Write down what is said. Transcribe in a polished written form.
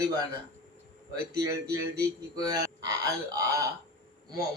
বানা। ওই তেল টেল দিয়ে কী করে।